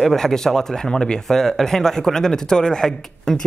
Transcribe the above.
حق الشغلات اللي إحنا ما نبيها. فالحين راح يكون عندنا tutorial حق انت.